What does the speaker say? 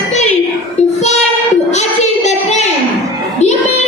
Spirit to fight to achieve the dream. Dear.